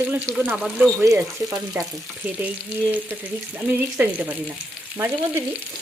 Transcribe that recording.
এগুলো সুতো না বাঁধলেও হয়ে যাচ্ছে, কারণ দেখো ফেটে গিয়ে তো একটা রিস্ক, আমি রিস্কটা নিতে পারি না, মাঝে মধ্যে নিই।